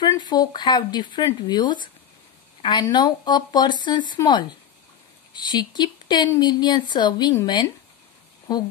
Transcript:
Different folk have different views. I know a person small. She keep 10 million serving men who.